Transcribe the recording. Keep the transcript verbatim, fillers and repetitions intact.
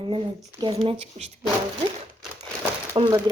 Annemle gezmeye çıkmıştık birazcık. Onu da